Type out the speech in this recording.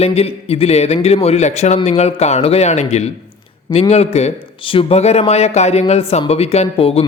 അല്ലെങ്കിൽ ഇതിലേതെങ്കിലും ഒരു ലക്ഷണം നിങ്ങൾ കാണുകയാണെങ്കിൽ നിങ്ങൾക്ക് ശുഭകരമായ കാര്യങ്ങൾ സംഭവിക്കാൻ പോകുന്നു.